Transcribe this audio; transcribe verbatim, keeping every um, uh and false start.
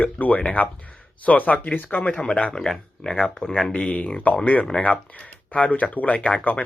อะด้วยนะครับส่วนซากิริสก็ไม่ธรรมดาเหมือนกันนะครับผลงานดีต่อเนื่องนะครับ ถ้าดูจากทุกรายการก็ไม่